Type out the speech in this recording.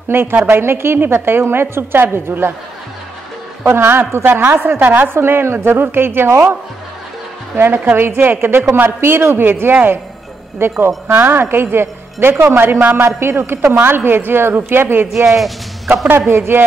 नहीं, थार भाई ने की नी बतायो, मैं चुपचाप भेजूला। और हाँ, तू थार हासरे, थार हासू ने जरूर कहीजे हो। मैंने खवाईजे कि देखो मार पीरू भेजिया है, देखो, हाँ, कहीजे, देखो मारी माँ मार पीरू कितो माल भेजिया, रुपया भेजिया है, कपड़ा भेजिया है।